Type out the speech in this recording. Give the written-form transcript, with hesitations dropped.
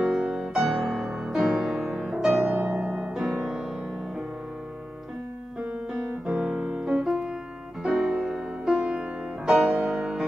(no speech)